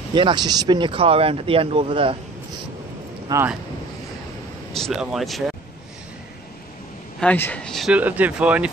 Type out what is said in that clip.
You can actually spin your car around at the end over there. Aye. Just a little knowledge here. Right, just a little info, and you.